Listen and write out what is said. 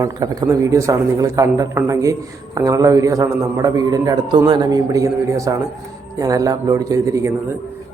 കിടക്കുന്ന വീഡിയോസാണ്. നിങ്ങൾ കണ്ടിട്ടുണ്ടെങ്കിൽ അങ്ങനെയുള്ള വീഡിയോസാണ്. നമ്മുടെ വീടിന്റെ അടുത്തുനിന്ന് തന്നെ മീൻ പിടിക്കുന്ന വീഡിയോസാണ് ഞാനെല്ലാം അപ്ലോഡ് ചെയ്തിരിക്കുന്നത്.